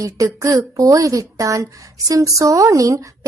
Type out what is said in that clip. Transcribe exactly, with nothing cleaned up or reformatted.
வீட்டுக்கு போய்விட்டான். சிம்சோனின்.